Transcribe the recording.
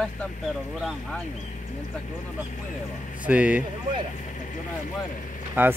Cuestan, pero duran años, mientras que uno los cuide, va. Sí. Hasta que uno se muera. Hasta que uno se muere.